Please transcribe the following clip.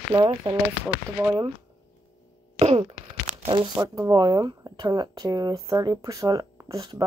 Now then I select the volume. And select the volume. I turn it to 30% just about.